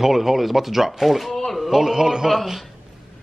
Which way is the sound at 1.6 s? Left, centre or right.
Centre.